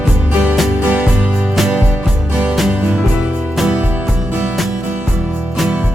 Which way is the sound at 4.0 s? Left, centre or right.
Centre.